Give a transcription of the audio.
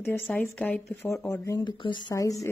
Their size guide before ordering, because size